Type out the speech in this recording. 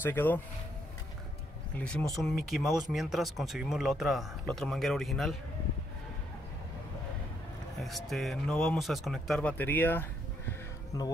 Se quedó. Le hicimos un Mickey Mouse mientras conseguimos la otra manguera original. No vamos a desconectar batería. No.